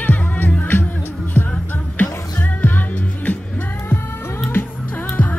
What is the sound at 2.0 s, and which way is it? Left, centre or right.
Music, left.